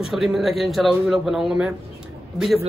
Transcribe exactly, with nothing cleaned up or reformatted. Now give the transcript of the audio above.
खुशखबरी मिल रही है, इंशाल्लाह वो भी व्लॉग बनाऊंगा मैं। अभी जो।